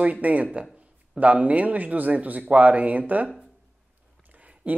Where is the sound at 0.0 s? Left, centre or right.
Right.